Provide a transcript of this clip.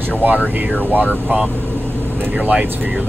Your water heater, water pump, and then your lights for your